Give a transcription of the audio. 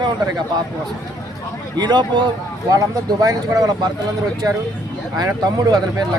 ఉంటారు ఇక పాప కోసం. ఈలోపు వాళ్ళందరూ దుబాయ్ నుంచి కూడా వాళ్ళ భర్తలందరూ వచ్చారు. ఆయన తమ్ముడు, అతని పేరు.